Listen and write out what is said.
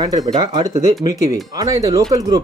Andromeda, அடுத்தது milky வே. ஆனா இந்த லோக்கல் குரூப்